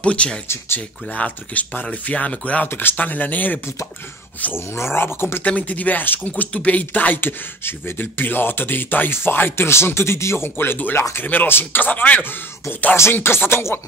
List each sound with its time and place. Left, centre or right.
0.0 s speech: centre
2.7 s speech: left
4.6 s speech: left
5.4 s speech: left
13.1 s a sound: left